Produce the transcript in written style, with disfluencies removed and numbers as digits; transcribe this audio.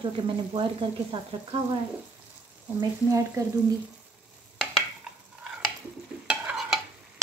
जो कि मैंने बॉयल करके साथ रखा हुआ है, वो मैं इसमें ऐड कर दूँगी।